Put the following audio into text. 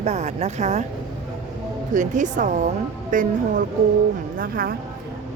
บาทนะคะ ผืนที่2เป็นโฮลกูมนะคะ